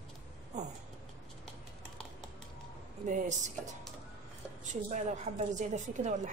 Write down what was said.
بس كده. شيل بقى لو حبه زيادة فيه كده ولا.